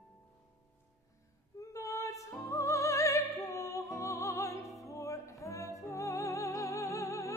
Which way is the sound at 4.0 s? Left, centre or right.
Left.